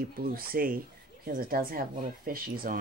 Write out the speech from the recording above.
Blue Sea, because it does have little fishies on.